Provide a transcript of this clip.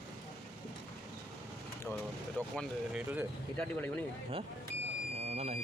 এইটো অকণমান হেৰিটো যে। হিটাৰ দিব লাগিব নেকি? হা, নাই।